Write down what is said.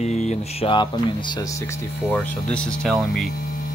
In the shop, I mean, it says 64, so this is telling me